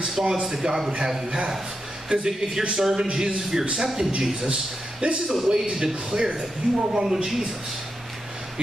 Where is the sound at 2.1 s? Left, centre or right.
Centre.